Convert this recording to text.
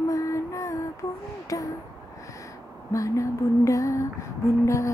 Mana bunda? Mana bunda? Bunda.